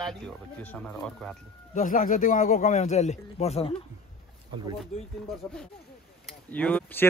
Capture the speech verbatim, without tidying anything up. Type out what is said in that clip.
त्यो अब त्यो समाएर अर्को हातले। दस लाख जति उहाँको कमाइ हुन्छ यसले वर्षमा। अलरेडी यो।